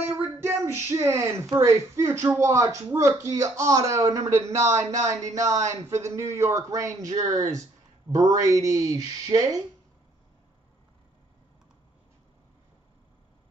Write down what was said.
Redemption for a Future Watch rookie auto, number to 999 for the New York Rangers, Brady Skjei.